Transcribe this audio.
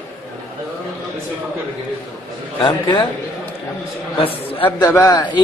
تمام كده. بس ابدا بقى.